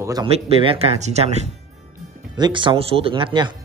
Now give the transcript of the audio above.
Của cái dòng mic BBSK 900 này, Rig 6 số tự ngắt nhá.